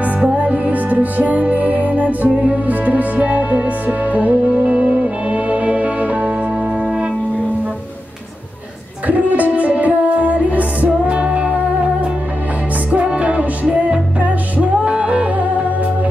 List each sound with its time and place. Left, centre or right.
0.4 s music: right
4.5 s music: right
9.0 s music: right